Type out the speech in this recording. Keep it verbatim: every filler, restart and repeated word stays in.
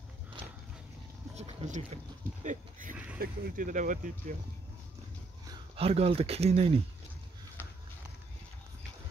हर गाल तो खिली नहीं नहीं।